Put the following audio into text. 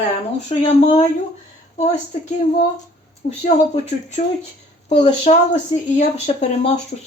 Кремом, що я маю, ось таким во, усього по чуть-чуть полишалося, і я ще перемащу.